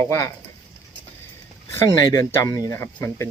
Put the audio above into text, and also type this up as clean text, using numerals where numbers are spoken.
บอกว่า ข้างในเรือนจำนี้นะครับ มันเป็น